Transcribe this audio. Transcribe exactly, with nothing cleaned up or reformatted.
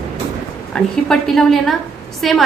आणि ही पट्टी लावली आहे ना, सेम.